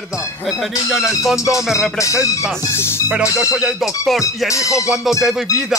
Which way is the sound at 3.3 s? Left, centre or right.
Centre.